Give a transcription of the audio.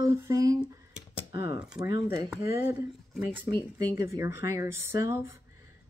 Thing around the head makes me think of your higher self.